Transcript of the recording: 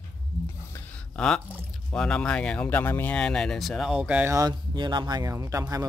Đó, qua năm 2022 này thì sẽ nó ok hơn như năm 2021.